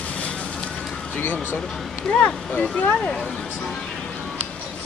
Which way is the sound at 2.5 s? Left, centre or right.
Left.